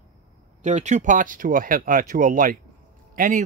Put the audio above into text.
There are two parts to a light. Any